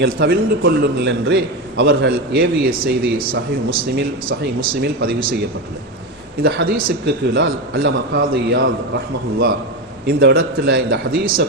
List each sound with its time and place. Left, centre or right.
0.0 s a man's voice: right
6.4 s a man's voice: right
10.1 s a man's voice: right